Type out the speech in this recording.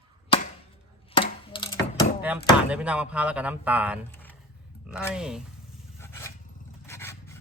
ใส่น้ำตาลด้วยพี่น้อง มะพร้าวแล้วก็น้ำตาล นี่